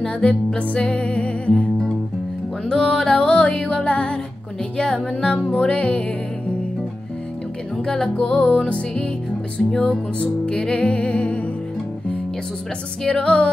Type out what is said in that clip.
De placer. Cuando la oigo hablar, con ella me enamoré. Y aunque nunca la conocí, hoy sueño con su querer. Y en sus brazos quiero.